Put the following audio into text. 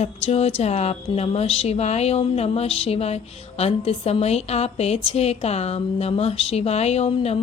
જપજો જાપ નમઃ શિવાય, ઓમ નમઃ શિવાય. અંત સમય આપે છે કામ, નમઃ શિવાય, ઓમ નમઃ.